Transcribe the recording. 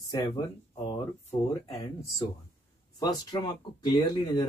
7 और 4 and so on. First term आपको clearly नजर।